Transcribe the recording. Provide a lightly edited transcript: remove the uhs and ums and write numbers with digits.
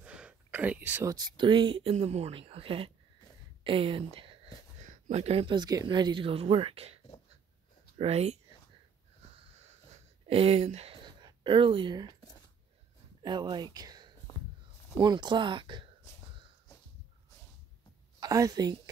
Alright, so it's 3 in the morning, okay? And my grandpa's getting ready to go to work, right? And earlier, at like 1 o'clock, I think.